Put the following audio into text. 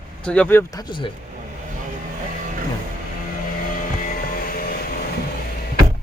저 옆에 타주세요.